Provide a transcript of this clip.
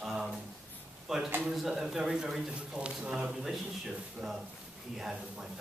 But it was a very, very difficult relationship he had with my